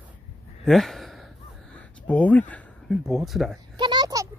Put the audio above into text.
Yeah, it's boring. I've been bored today. Can I take